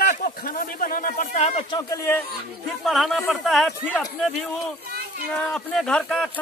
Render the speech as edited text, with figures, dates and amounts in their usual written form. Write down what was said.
को खाना भी बनाना पड़ता है बच्चों के लिए, फिर पढ़ाना पड़ता है, फिर अपने भी वो अपने घर का।